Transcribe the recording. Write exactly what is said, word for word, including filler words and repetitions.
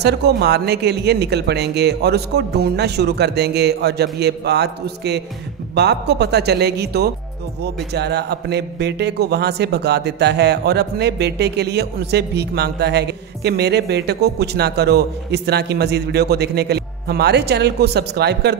को मारने के लिए निकल पड़ेंगे और उसको ढूंढना शुरू कर देंगे। और जब ये बात उसके बाप को पता चलेगी तो तो वो बेचारा अपने बेटे को वहाँ से भगा देता है और अपने बेटे के लिए उनसे भीख मांगता है कि मेरे बेटे को कुछ ना करो। इस तरह की मज़ीद वीडियो को देखने के लिए हमारे चैनल को सब्सक्राइब कर।